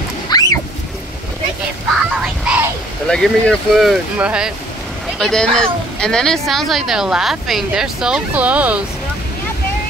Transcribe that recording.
They keep following me! They're like, give me your food. Right. But then, and then it sounds like they're laughing. They're so close. Yeah, very.